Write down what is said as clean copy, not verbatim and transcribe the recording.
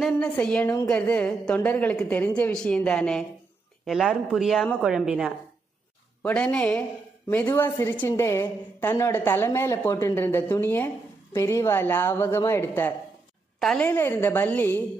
என்னென்ன செய்யணுங்கிறது தொண்டர்களுக்கு தெரிஞ்ச விஷயம்தானே. எல்லாரும் புரியாம குழம்பினா. உடனே மெதுவா சிரிச்சுண்டே தன்னோட தலை மேல போட்டுட்டு இருந்த துணியை பெரியவா லாவகமா எடுத்தார். தலையில இருந்த பல்லி.